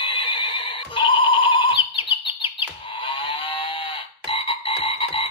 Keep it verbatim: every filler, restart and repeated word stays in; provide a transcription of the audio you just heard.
(no speech)